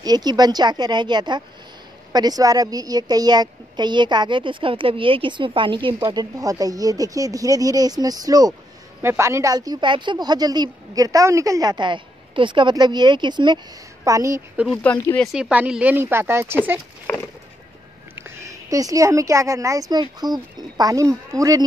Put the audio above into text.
एक ही बंच आके रह गया था, पर इस बार अभी ये कई एक आ गए। तो इसका मतलब ये है कि इसमें पानी की इम्पोर्टेंट बहुत है। ये देखिए धीरे धीरे इसमें स्लो मैं पानी डालती हूँ पाइप से, बहुत जल्दी गिरता है और निकल जाता है। तो इसका मतलब ये है कि इसमें पानी रूट बाउंड की वजह से पानी ले नहीं पाता है अच्छे से। तो इसलिए हमें क्या करना है, इसमें खूब पानी पूरे।